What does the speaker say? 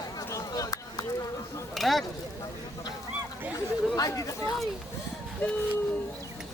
Next.